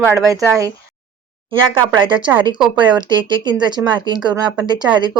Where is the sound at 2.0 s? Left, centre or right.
Centre.